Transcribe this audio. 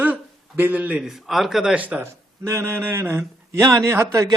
Belirleyiniz. Arkadaşlar. Ne ne ne ne. Yani hatta gel.